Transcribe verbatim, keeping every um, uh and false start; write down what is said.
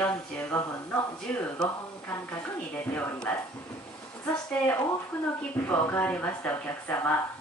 よんじゅうごふんのじゅうごふん間隔に出ております。そして往復の切符を買われましたお客様。